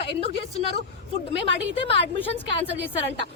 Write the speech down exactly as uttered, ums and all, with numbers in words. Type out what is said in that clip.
ఎందుకు చేస్తున్నారు? ఫుడ్ మేము అడిగితే మా అడ్మిషన్స్ క్యాన్సిల్ చేస్తారంట.